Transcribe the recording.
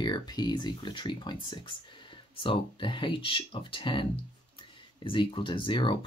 Here P is equal to 3.6. So the H of 10 is equal to 0.